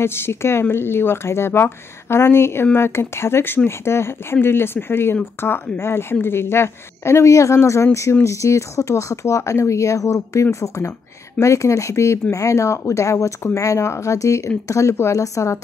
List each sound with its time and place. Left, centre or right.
0.0 s speech: left